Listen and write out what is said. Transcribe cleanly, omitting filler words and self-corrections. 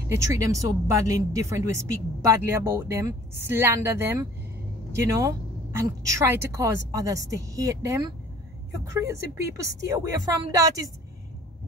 They treat them so badly in different ways, speak badly about them, slander them, you know, and try to cause others to hate them. You crazy people, stay away from that. It's